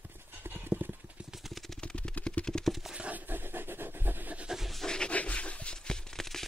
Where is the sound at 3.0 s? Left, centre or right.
Right.